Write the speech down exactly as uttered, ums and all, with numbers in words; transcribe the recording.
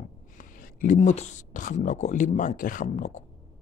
Li matut xam na ko, li manqué xam na ko.